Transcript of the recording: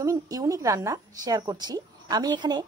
Unique রান্না share করছি। আমি এখানে।